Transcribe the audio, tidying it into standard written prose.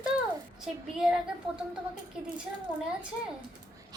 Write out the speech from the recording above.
তো সে বিয়ের আগে প্রথম তোমাকে কি দিয়েছিলাম মনে আছে?